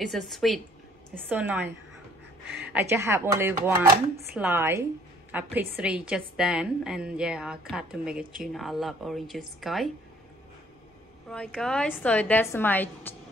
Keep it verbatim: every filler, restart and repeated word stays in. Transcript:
It's a sweet. It's so nice. I just have only one slice. I picked three just then, and yeah, I cut to make a juice. I love orange juice, guys. Right, guys, so that's my.